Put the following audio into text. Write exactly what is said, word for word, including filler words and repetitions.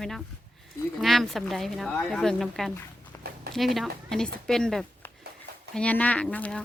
พี่น้อง งามสำใดพี่น้องไปเบิ่งนำกัน นี่พี่น้องอันนี้จะเป็นแบบ พญานาคเนาะพี่น้อง.